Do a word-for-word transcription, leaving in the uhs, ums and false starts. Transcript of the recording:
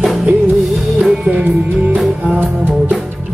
Én hívok egy régi álmot.